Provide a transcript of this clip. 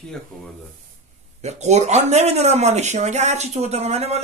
کیه خب حالا؟ به قرآن نمی‌دونم مال کیه، مگه هرچی تو اتاق منه مال.